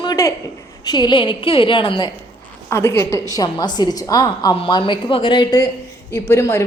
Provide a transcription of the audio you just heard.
ശീലം എനിക്ക് വരികയാണെന്ന്. അത് കേട്ട് ഷമ്മാസ് ചിരിച്ചു. ആ അമ്മായിമ്മയ്ക്ക് പകരമായിട്ട് ഇപ്പോൾ ഒരു.